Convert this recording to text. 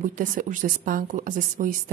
Probuďte se už ze spánku a ze svojí.